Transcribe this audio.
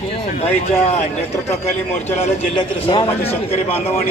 ताईच्या नेतृत्वाखाली मोर्चाला आले जिल्ह्यातील सर्व माझे शेतकरी बांधवांनी.